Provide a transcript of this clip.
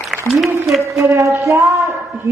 मी शेतकऱ्याच्या.